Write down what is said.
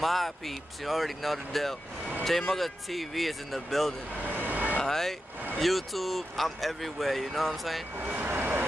My peeps, you already know the deal. J Mugga TV is in the building. Alright? YouTube, I'm everywhere, you know what I'm saying?